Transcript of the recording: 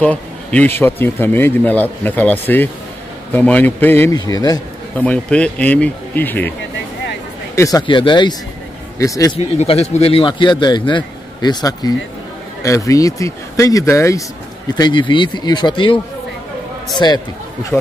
E o shotinho também de metalacê, tamanho PMG, né? Tamanho PMG. Esse aqui é 10? Esse, no caso, esse modelinho aqui é 10, né? Esse aqui é 20. Tem de 10 e tem de 20. E o shotinho? 7. O